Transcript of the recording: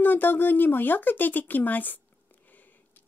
の土偶にもよく出てきます。